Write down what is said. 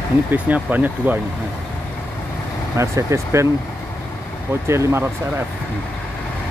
Ini bisnya banyak dua ini. Mercedes-Benz OC 500 RF.